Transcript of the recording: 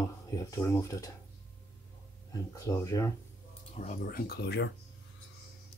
You have to remove that enclosure, rubber enclosure.